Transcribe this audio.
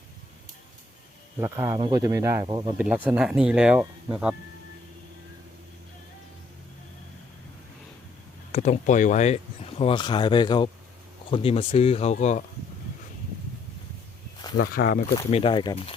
ราคามันก็จะไม่ได้ เพราะมันเป็นลักษณะนี้แล้วนะครับ ก็ต้องปล่อยไว้ เพราะว่าขายไปเขา คนที่มาซื้อเขาก็ ราคามันก็จะไม่ได้กัน